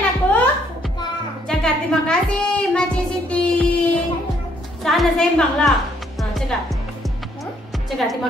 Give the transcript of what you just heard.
Aku? Cakap terima kasih Makcik Siti. Sana sembang lah. Ha, cakap. Cakap terima.